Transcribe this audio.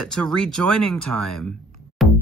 To rejoining time.